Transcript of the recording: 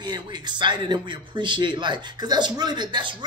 And we excited and we appreciate life. Because that's really